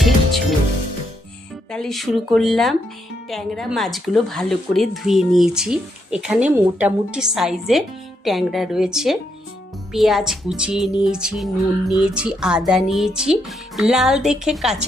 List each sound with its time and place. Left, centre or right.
1.7 s speech: centre